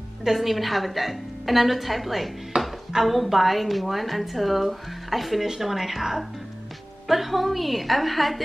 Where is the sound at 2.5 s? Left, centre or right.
Right.